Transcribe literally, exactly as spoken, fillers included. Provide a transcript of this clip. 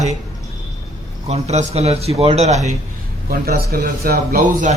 आहे. कॉन्ट्रास्ट कलरची बॉर्डर आहे, कॉन्ट्रास्ट कलरचा ब्लाऊज आहे.